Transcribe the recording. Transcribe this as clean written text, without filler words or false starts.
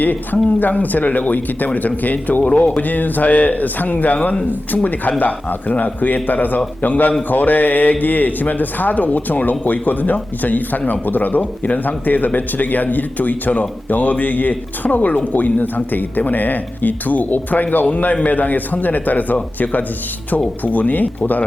상장세를 내고 있기 때문에 저는 개인적으로 무신사의 상장은 충분히 간다. 그러나 그에 따라서 연간 거래액이 지금 현재 4조 5천억을 넘고 있거든요. 2024년만 보더라도 이런 상태에서 매출액이 한 1조 2천억, 영업이익이 1,000억을 넘고 있는 상태이기 때문에 이 두 오프라인과 온라인 매장의 선전에 따라서 기업가치 시초 부분이 도달할